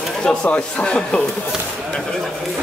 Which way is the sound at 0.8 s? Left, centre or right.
Centre.